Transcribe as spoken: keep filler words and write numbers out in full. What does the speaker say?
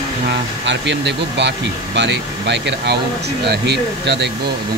RPM দেখবো, বাকি বাড়ি বাইকের আউট হিটটা দেখবো এবং।